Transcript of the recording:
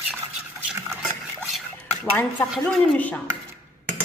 وغنتقلو للنشا.